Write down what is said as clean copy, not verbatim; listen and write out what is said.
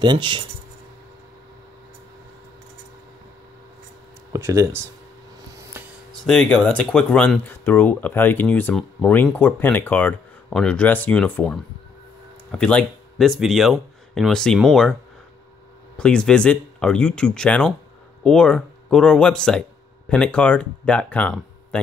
Inch, which it is. So there you go. That's a quick run through of how you can use the Marine Corps PennantCard on your dress uniform. If you like this video and you want to see more, please visit our YouTube channel or go to our website, pennantcard.com.